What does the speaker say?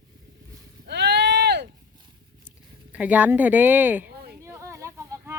เออ ขยันแท้เด้ เอิ้นแล้วก็บ่เข้